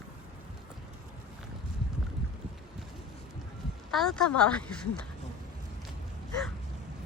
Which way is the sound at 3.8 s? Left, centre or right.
Centre.